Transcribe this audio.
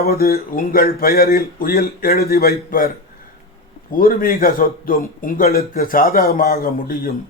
உங்கள் பெயரில் உயில் எழுதி வைப்பர். பூர்வீக சொத்தும் உங்களுக்கு சாதகமாக முடியும்.